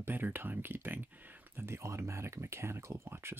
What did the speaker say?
Better timekeeping than the automatic mechanical watches.